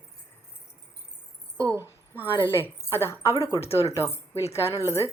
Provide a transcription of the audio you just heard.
ഓ മാലല്ലേ, അതാ അവിടെ കൊടുത്തോളൂട്ടോ വിൽക്കാനുള്ളത്.